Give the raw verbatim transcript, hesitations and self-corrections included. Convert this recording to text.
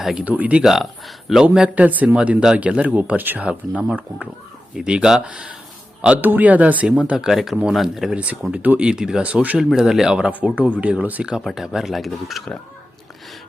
ಆಗಿದ್ದು, ಇದೀಗ ಲವ್ ಮ್ಯಾಕ್ಟೆಲ್ ಸಿನಿಮಾದಿಂದ ಎಲ್ಲರಿಗೂ ಪರಿಚಯವನ್ನ ಮಾಡಿಕೊಂಡ್ರು. ಇದೀಗ ಅದ್ದೂರಿಯಾದ ಸೀಮಂತ ಕಾರ್ಯಕ್ರಮವನ್ನು ನೆರವೇರಿಸಿಕೊಂಡಿದ್ದು, ಇದೀಗ ಸೋಷಿಯಲ್ ಮೀಡಿಯಾದಲ್ಲಿ ಅವರ ಫೋಟೋ, ವಿಡಿಯೋಗಳು ಸಿಕ್ಕಾಪಟ್ಟೆ ವೈರಲ್ ಆಗಿದೆ ವೀಕ್ಷಕರೇ.